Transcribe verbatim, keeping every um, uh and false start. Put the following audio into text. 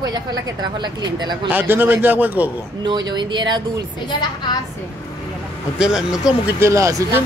Ella fue la que trajo a la clientela con la Ah, ¿usted no vendía agua de coco? No, yo vendía era dulce. Ella las hace. Usted la, no, ¿cómo que usted la hace? Usted